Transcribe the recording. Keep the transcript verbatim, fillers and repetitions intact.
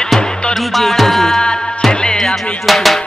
D J Johir, D J Johir.